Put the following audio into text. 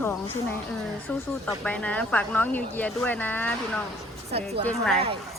2 ใช่ไหมเออ สู้ๆต่อไปนะ ฝากน้องนิวเยียร์ด้วยนะ พี่น้อง เออเก่งหลาย